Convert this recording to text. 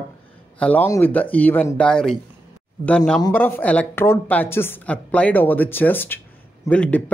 along with the event diary. The number of electrode patches applied over the chest will depend